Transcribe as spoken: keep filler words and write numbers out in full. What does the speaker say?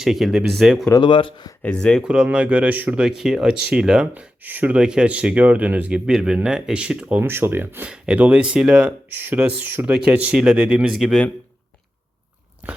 Şekilde bir Z kuralı var. E, Z kuralına göre şuradaki açıyla şuradaki açı gördüğünüz gibi birbirine eşit olmuş oluyor. E, dolayısıyla şurası şuradaki açıyla dediğimiz gibi.